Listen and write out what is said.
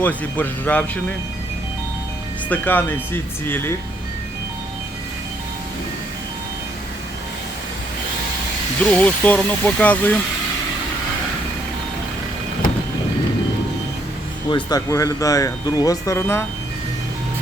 Без ржавчини. Стакани всі цілі. Другу сторону показуємо. Ось так виглядає друга сторона.